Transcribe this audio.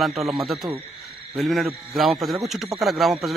వాళ్ళ మద్దతు వెలిమినేడు గ్రామ ప్రజలకు, చుట్టుపక్కల గ్రామ ప్రజలకు.